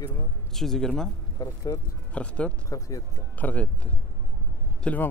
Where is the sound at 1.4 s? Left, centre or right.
Left.